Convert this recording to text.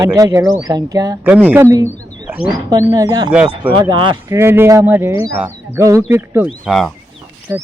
आणि त्याची लोकसंख्या कमी. कमी, उत्पन्न जास्त. जास्त. आज ऑस्ट्रेलियामध्ये गहू पिकतोय. तर.